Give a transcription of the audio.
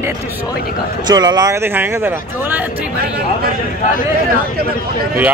झोला ला के दिखाएंगे जरा। झोला।